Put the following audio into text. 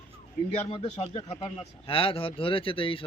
ইন্ডিয়ার মধ্যে সবচেয়ে খাতারনাক সাপ। হ্যাঁ, ধরেছে তো এই।